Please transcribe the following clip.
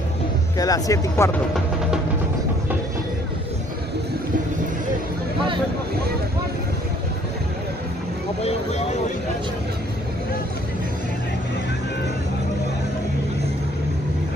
Que a las 7:15.